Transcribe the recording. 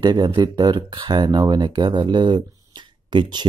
တဲပၠးသုတၢတခါနီၤ အဝဲန့ၣ်ကဲသးလၢ ကချ့